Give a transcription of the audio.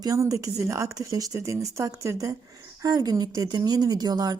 Yanındaki zili aktifleştirdiğiniz takdirde her gün yüklediğim yeni videolardan